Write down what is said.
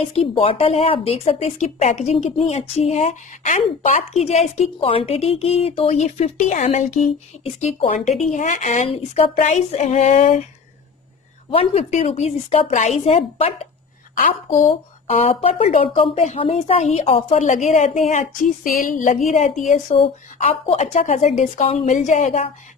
इसकी बॉटल है, आप देख सकते हैं इसकी पैकेजिंग कितनी अच्छी है। एंड बात की जाए इसकी क्वांटिटी की तो ये 50 ml की इसकी क्वांटिटी है एंड इसका प्राइस है 150 रुपीज इसका प्राइस है। बट आपको purplle.com पे हमेशा ही ऑफर लगे रहते हैं, अच्छी सेल लगी रहती है, सो आपको अच्छा खासा डिस्काउंट मिल जाएगा।